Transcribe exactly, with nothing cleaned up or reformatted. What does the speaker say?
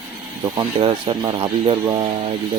যখন দেখা যাচ্ছে আপনার হাফ লিটার বা এক লিটার।